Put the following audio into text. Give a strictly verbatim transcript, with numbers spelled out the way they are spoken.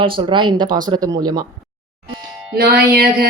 சொல்றா இந்த பாசுரத்து மூலியமா. நாயக.